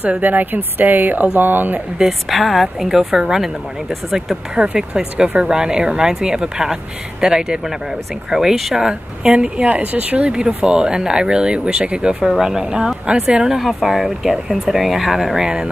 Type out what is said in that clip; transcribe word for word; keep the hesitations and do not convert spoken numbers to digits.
So then I can stay along this path and go for a run in the morning. This is like the perfect place to go for a run. It reminds me of a path that I did whenever I was in Croatia. And yeah, it's just really beautiful, and I really wish I could go for a run right now. Honestly, I don't know how far I would get considering I haven't ran in